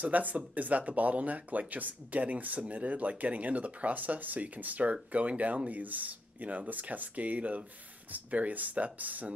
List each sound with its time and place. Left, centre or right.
0.0 s speech: right